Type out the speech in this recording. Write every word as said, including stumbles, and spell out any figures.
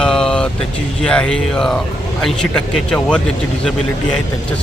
त्याची जी आहे ऐंशी टक्क्याच्या वर ज्यांची डिसेबिलिटी आहे त्यांच्यासाठी.